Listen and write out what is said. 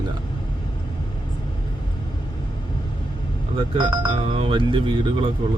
അതൊക്കെ വലിയ വീടുകളൊക്കെ ഉള്ള.